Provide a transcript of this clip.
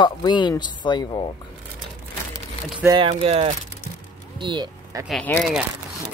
Hot wings flavor. And today I'm gonna eat it. Okay, here we go.